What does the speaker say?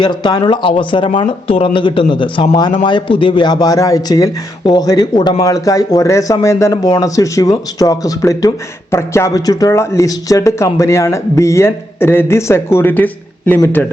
ഉയർത്താനുള്ള അവസരമാണ് തുറന്നു കിട്ടുന്നത്. സമാനമായ പുതിയ വ്യാപാര ആഴ്ചയിൽ ഓഹരി ഉടമകൾക്കായി ഒരേ സമയം തന്നെ ബോണസ് ഇഷ്യൂവും സ്റ്റോക്ക് സ്പ്ലിറ്റും പ്രഖ്യാപിച്ചിട്ടുള്ള ലിസ്റ്റഡ് കമ്പനിയാണ് BN Rathi securities limited.